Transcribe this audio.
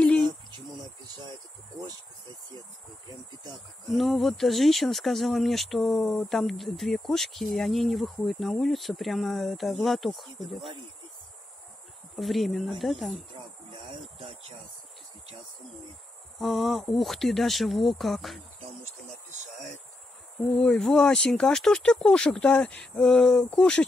Знаю, почему она обижает эту кошку соседскую. Прям беда какая. Ну вот женщина сказала мне, что там две кошки, и они не выходят на улицу, прямо это в лоток ходят. Временно, да, там? С утра гуляют до часа, после часа мы. А, ух ты, даже во как. Потому что она обижает. Ой, Васенька, а что ж ты кошек-то, кошечек?